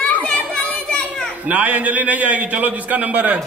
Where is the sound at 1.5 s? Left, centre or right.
Right.